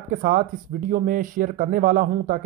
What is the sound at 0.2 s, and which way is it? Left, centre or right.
Speech, right.